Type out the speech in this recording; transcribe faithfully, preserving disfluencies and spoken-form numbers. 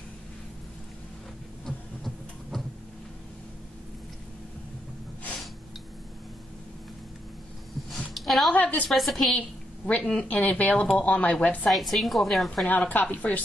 And I'll have this recipe written and available on my website, so you can go over there and print out a copy for yourself.